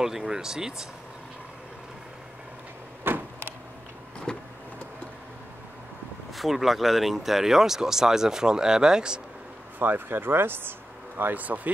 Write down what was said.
Folding rear seats. Full black leather interior, it's got sides and front airbags, 5 headrests, ISOFIX.